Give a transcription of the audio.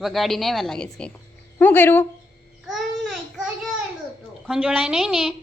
વગાડીને આવ્યા લાગે છે કંઈક. શું કર્યું? ખંજોળાય નહીં ને?